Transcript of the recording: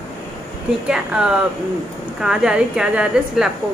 ठीक है, कहाँ जा रही क्या जा रही है इसलिए आपको।